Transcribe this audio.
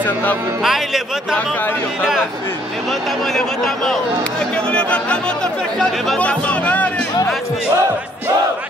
Aí, levanta a mão, família. Levanta a mão, levanta a mão. Quem não levanta a mão tá fechado. Levanta a mão. Assim, assim.